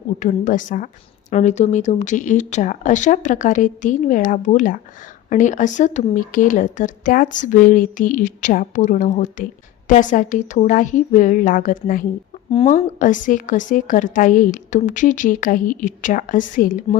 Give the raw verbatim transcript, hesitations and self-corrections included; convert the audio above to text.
उठून बसा आणि तुम्ही तुमची इच्छा अशा प्रकारे तीन वेळा बोला आणि असं तुम्ही केलं तर त्याच वेळी ती इच्छा पूर्ण होते. त्यासाठी थोडाही वेळ लागत नाही. मग असे कसे करता येईल? तुमची जी काही इच्छा असेल मग.